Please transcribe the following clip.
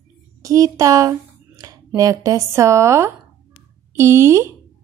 Gita. Next है स ई।